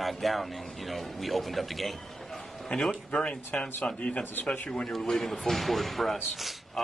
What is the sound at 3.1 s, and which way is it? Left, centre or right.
Speech, left.